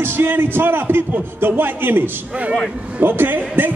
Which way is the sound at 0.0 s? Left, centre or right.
Right.